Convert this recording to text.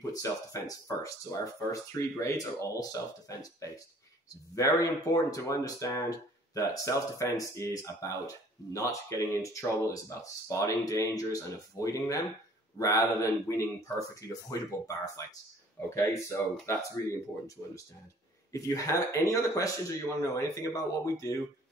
Put self-defense first. So our first three grades are all self-defense based. It's very important to understand that self-defense is about not getting into trouble, it's about spotting dangers and avoiding them rather than winning perfectly avoidable bar fights. Okay, so that's really important to understand. If you have any other questions or you want to know anything about what we do,